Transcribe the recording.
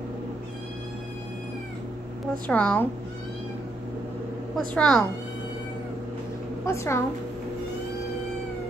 What's wrong? What's wrong? What's wrong?